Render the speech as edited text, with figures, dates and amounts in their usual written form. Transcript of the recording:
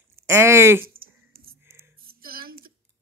Ei.